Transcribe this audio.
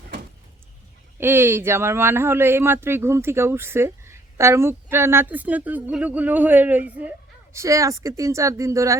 এই যে আমার মানা হলো এইমাত্রই ঘুম থেকে উঠছে, তার মুখটা নাতুস নাতুস গুলো গুলো হয়ে রয়েছে। সে আজকে 3-4 দিন ধরে।